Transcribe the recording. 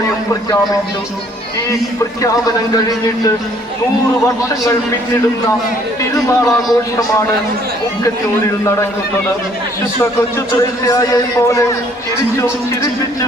പ്രഖ്യാപിച്ചു. ഈ പ്രഖ്യാപനം കഴിഞ്ഞിട്ട് 100 വർഷങ്ങൾ പിന്നിടുന്ന തിരുനാളാഘോഷമാണ് മൂക്കന്നൂരിൽ നടക്കുന്നത്. വിശുദ്ധ കൊച്ചു ത്രേസ്യായെ പോലെ ചിരിച്ചും ചിരിപ്പിച്ചും.